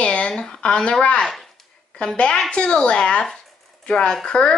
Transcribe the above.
In on the right. Come back to the left, draw a curve.